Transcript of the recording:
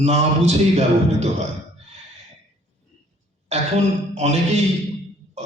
না বুঝেই ব্যবহৃত হয়। এখন অনেকেই।